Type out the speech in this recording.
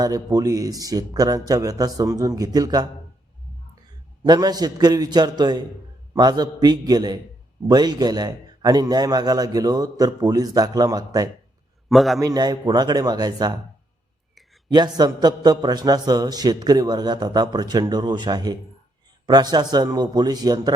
Police शेतकऱ्यांच्या व्यथा समजून घेतील का? दरम्यान शेतकरी विचारतोय, माझं पीक गेलंय, बैल गेलाय आणि न्याय मागायला गेलो तर पोलीस दाखला मागतायत, मग आम्ही न्याय कोणाकडे मागायचा? या संतप्त प्रश्नासह शेतकरी वर्गात आता प्रचंड रोष आहे. प्रशासन व पोलीस यंत्रणा.